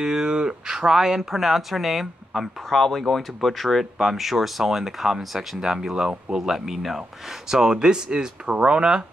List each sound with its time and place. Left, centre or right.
0.0 s speech: centre